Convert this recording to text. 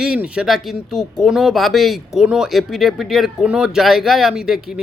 সেটা কিন্তু কোনোভাবেই কোনো এফিডেভিটের কোনো জায়গায় আমি দেখিনি।